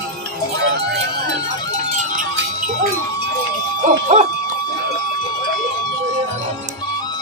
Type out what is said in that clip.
(no speech)